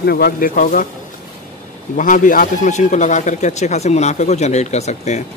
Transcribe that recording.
आपने वर्क देखा होगा, वहाँ भी आप इस मशीन को लगा करके अच्छे खासे मुनाफे को जनरेट कर सकते हैं।